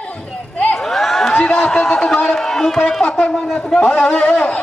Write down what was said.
उसी रास्ते से तुम्हारे मुंह पर एक पत्थर मारने तुम्हें। अरे अरे।